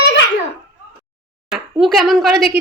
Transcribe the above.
উ কেমন করে দেখি।